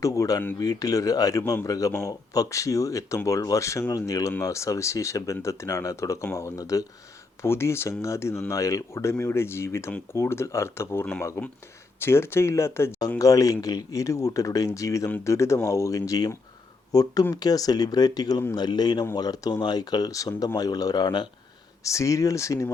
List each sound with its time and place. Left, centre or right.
0.0 s speech: left
3.8 s speech: left
7.4 s speech: left
13.1 s speech: left
18.5 s speech: left
19.1 s speech: left
20.6 s speech: left
21.8 s speech: left